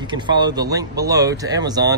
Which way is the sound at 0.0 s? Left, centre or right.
Centre.